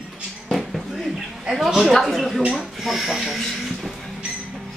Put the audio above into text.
En dan shotten. Duizelig, jongen. Van.